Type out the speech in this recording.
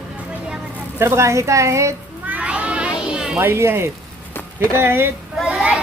तर बघा, हे काय आहेत? मायली आहेत. हे काय आहेत?